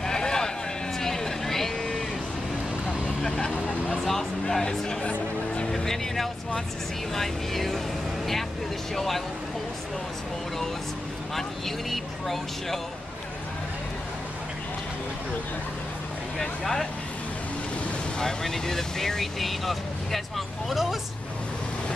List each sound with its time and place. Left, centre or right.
0.0 s a sound: centre
0.9 s vehicle: centre
3.2 s vehicle: centre
4.0 s a sound: centre
5.7 s music: centre
7.2 s speech: centre
8.9 s speech: centre
11.9 s speech: centre
16.3 s speech: centre
18.2 s speech: centre